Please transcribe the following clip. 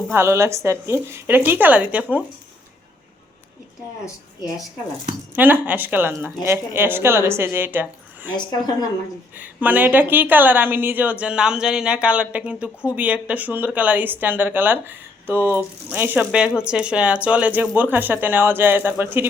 ভালো লাগছে আর কি। এটা কি কালার ইতি আপু? এটা অ্যাশ কালার। হ্যাঁ না, অ্যাশ কালার না, অ্যাশ কালার হয়েছে যে এটা। অ্যাশ কালার না মানে। মানে এটা কি কালার আমি নিজেও যে নাম জানি না। কালারটা কিন্তু খুবই একটা সুন্দর colour, standard colour. তো এইসব ব্যাগ হচ্ছে চলে যে বোরখার সাথে নেওয়া যায়, তারপর থ্রি।